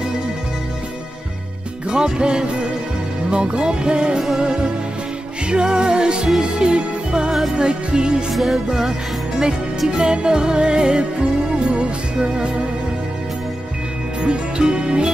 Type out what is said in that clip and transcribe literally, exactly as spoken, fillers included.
Grand-père, mon grand-père, je suis une femme qui se bat, mais tu m'aimerais pour ça. Oui, tu.